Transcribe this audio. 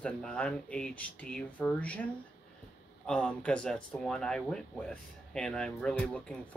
The non-HD version, because that's the one I went with, and I'm really looking